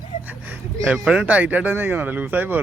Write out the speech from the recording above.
എപ്പോഴും ടൈറ്റ് ആയിട്ട് തന്നെ നിൽക്കണല്ലോ, ലൂസായി.